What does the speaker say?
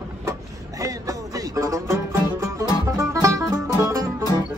الحين.